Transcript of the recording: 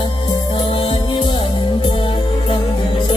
ถวายวันทาคำบูช